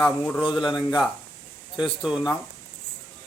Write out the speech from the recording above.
3 రోజులనంగా చేస్తూ ఉన్నాం.